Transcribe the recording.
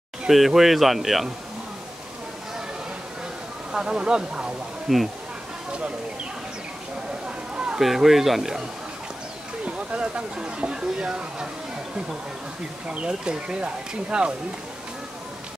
北非染羊。怕他们乱跑吧。嗯。北非染羊。我较早当初是拄遮，北非来进口的。